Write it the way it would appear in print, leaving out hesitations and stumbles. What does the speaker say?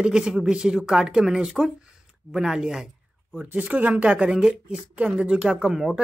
तरीके से पीवीसी को काट के मैंने इसको बना लिया है। और जिसको हम क्या करेंगे, इसके अंदर जो कि आपका मोटर।